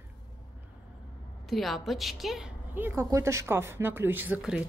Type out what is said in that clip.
Тряпочки и какой-то шкаф на ключ закрыт.